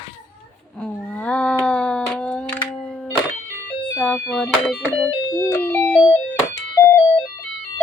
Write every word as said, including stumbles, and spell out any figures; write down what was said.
Wow, সাফওয়ানের এগুলো কি?